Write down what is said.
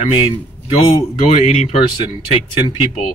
I mean, go to any person, take 10 people.